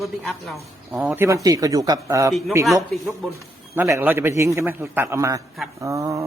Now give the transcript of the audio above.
รถปิกอัพเรา อ๋อที่มันติดก็อยู่กับ ปีกนก ปีกนก ล่างปีกนกบน นั่นแหละเราจะไปทิ้งใช่ไหมเราตัดเอามา ครับ อ๋อ